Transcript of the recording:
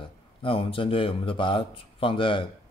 那我们针对我们都把它放在。